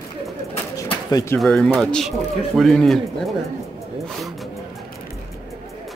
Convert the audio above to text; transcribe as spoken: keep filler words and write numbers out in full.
Thank you very much. What do you need?